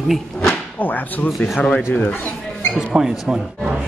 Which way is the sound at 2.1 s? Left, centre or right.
Left.